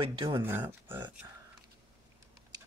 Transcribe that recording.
Doing that, but.